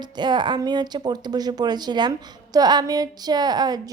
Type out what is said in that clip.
আমি হচ্ছে পড়তে বসে পড়েছিলাম। তো আমি হচ্ছে।